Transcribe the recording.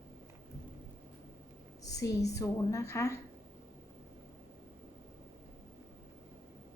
40 นะคะ